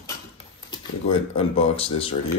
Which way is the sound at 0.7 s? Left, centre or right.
Centre.